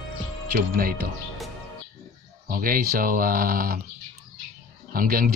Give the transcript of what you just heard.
tube na ito. Okay, so hanggang